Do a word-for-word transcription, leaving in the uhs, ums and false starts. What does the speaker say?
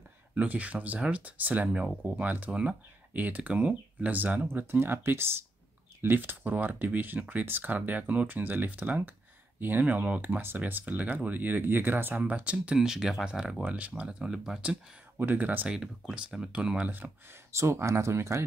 Location of the heart ስለሚያውቁ ማለት ነውና ይሄ ጥቅሙ ለዛ ነው። ሁለተኛ apex left forward deviation creates cardiac notch in the left lung። ይህንም ያው ማወቅ ማሰብ ያስፈልጋል። የግራ ሳምባችን ትንሽ ገፋ ታደርገዋለች ማለት ነው። ልባችን ወደ ግራ side በኩል ስለምትሆን ማለት ነው። So anatomically.